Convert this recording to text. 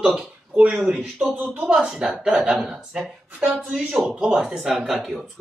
とき、こういうふうに一つ飛ばしだったらダメなんですね。二つ以上飛ばして三角形を作る。